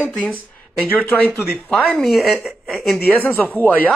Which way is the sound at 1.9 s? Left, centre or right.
Centre.